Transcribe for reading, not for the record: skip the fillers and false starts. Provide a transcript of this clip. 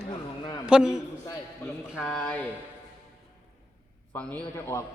ห้องน้ำ เพิ่น หญิงชาย ฝั่งนี้ก็จะออก